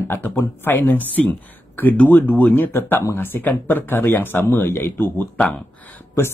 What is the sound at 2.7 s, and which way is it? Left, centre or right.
Speech, left.